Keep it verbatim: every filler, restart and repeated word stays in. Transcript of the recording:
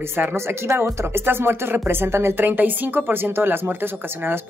Aquí va otro. Estas muertes representan el treinta y cinco por ciento de las muertes ocasionadas